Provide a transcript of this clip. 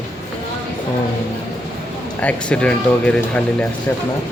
Accident वगैरे झालेले असतात ना.